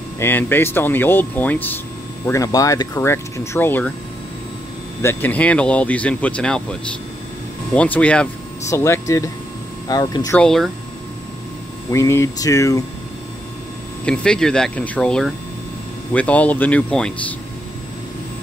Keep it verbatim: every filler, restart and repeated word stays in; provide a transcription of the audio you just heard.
And based on the old points, we're gonna buy the correct controller that can handle all these inputs and outputs. Once we have selected our controller, we need to configure that controller with all of the new points.